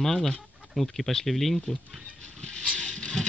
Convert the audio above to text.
Мало. Утки пошли в линьку.